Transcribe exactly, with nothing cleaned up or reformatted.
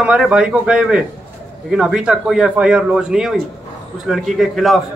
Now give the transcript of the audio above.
हमारे भाई को गए हुए, लेकिन अभी तक कोई F I R launch नहीं हुई उस लड़की के खिलाफ।